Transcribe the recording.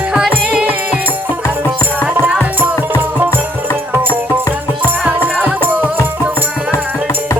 ঘরে। আমি সাজাবো তোমারে, আমি সাজাবো তোমারে।